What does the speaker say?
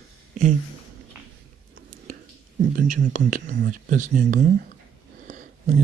I będziemy kontynuować bez niego. No.